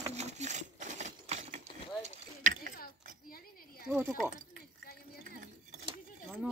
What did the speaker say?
Tuko.